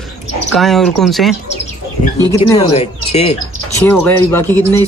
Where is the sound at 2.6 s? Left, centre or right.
Centre.